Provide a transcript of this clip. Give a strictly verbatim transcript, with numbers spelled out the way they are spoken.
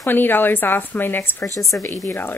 twenty dollars off my next purchase of eighty dollars.